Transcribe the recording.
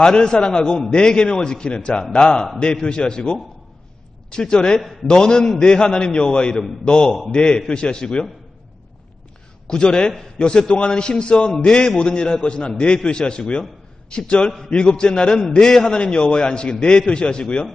나를 사랑하고 내 계명을 지키는 자, 나, 내 표시하시고 7절에 너는 내 하나님 여호와의 이름, 너, 내 표시하시고요. 9절에 엿새 동안은 힘써 내 모든 일을 할 것이나 내 표시하시고요. 10절 일곱째 날은 내 하나님 여호와의 안식일 내 표시하시고요.